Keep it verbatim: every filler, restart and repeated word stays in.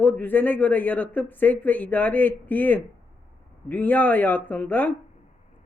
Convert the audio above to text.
O düzene göre yaratıp sevk ve idare ettiği dünya hayatında.